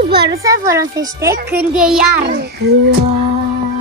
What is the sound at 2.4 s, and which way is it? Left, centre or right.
Speech, right.